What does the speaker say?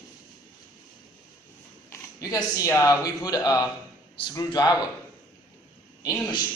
You can see we put a screwdriver in the machine.